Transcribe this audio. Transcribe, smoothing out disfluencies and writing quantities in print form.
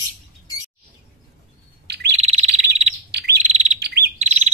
(no speech)